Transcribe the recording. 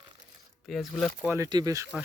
পেঁয়াজগুলোর quality বেশ।